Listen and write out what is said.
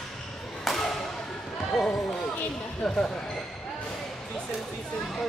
In.